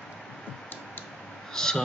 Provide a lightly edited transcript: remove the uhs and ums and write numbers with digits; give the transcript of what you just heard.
So